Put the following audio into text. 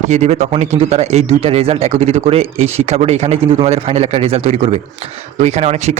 পাঠিয়ে দেবে, তখনই কিন্তু তারা এই দুইটা রেজাল্ট একত্রিত করে এই শিক্ষা বোর্ডে এখানে কিন্তু তোমাদের ফাইনাল একটা রেজাল্ট তৈরি করবে। তো এখানে অনেক শিক্ষা।